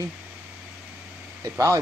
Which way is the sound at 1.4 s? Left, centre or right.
Right.